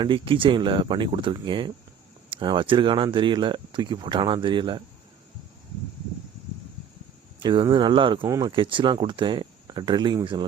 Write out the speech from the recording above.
வண்டி கீ செயினில் பண்ணி கொடுத்துருக்கேன். வச்சுருக்கானான்னு தெரியல, தூக்கி போட்டானான்னு தெரியல. இது வந்து நல்லாயிருக்கும். நான் கெச்சுலாம் கொடுத்தேன் ட்ரில்லிங் மிஷினில்.